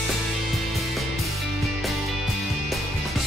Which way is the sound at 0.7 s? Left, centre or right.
Centre.